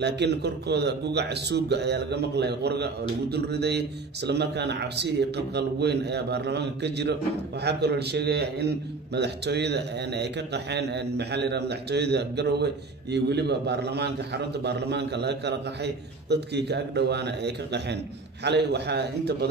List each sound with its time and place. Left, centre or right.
0.0 s a man's voice: right